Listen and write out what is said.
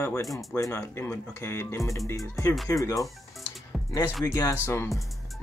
Wait, no, them, okay, them deals. Here we go. Next, we got some.